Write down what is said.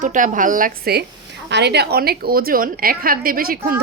কতটা ভাল লাগছে। আর এটা অনেক ওজন, এক হাত দিয়ে বেশিক্ষণ।